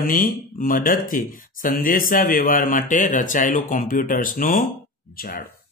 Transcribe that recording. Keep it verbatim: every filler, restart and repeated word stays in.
ની મદદથી સંદેશા વ્યવહાર માટે રચાયેલું કોમ્પ્યુટર્સનું જાળું.